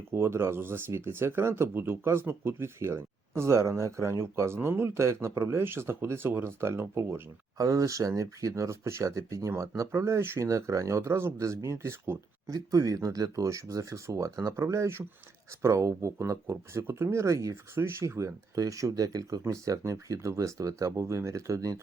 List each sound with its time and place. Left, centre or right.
0.1 s speech: right
10.5 s speech: right
12.5 s speech: right
18.5 s speech: right